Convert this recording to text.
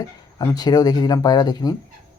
আমি ছেড়েও দেখিয়ে দিলাম পায়রা, দেখে নিন।